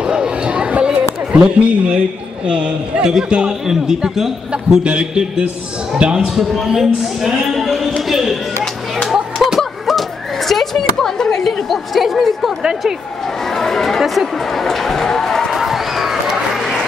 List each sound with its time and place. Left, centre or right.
0.0 s chatter: centre
1.3 s a man's voice: right
4.5 s a man's voice: right
6.2 s speech: centre
9.4 s fowl: centre
10.5 s speech: centre
13.6 s speech: centre
15.5 s a sound: centre